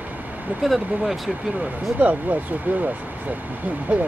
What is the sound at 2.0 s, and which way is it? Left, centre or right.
Speech, right.